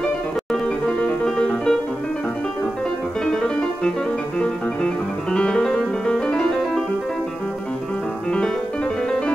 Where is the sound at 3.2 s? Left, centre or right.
Centre.